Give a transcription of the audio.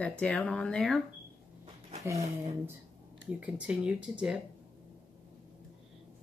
That down on there, and you continue to dip.